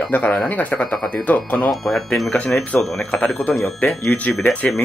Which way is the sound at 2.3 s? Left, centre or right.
Left.